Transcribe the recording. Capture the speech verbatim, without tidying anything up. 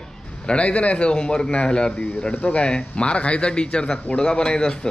रडायचं नाही असं होमवर्क नाही झाल्यावरती. रडतो काय? मार खायचा टीचरचा, कोडगा बनायचं असतं.